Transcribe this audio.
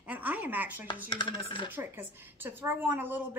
And I am actually just using this as a trick because to throw on a little bit.